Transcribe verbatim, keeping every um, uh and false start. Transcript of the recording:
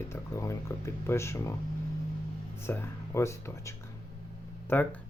Так легонько підпишемо. Це ось точка. Так.